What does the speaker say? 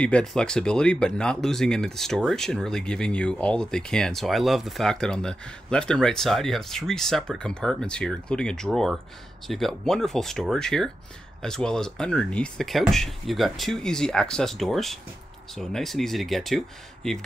Bed flexibility, but not losing any of the storage and really giving you all that they can. So I love the fact that on the left and right side, you have three separate compartments here, including a drawer. So you've got wonderful storage here, as well as underneath the couch, you've got two easy access doors. So nice and easy to get to. You've